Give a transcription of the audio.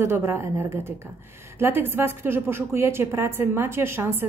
Dobra energetyka. Dla tych z Was, którzy poszukujecie pracy, macie szansę.